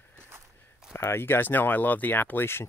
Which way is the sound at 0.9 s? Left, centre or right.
Left.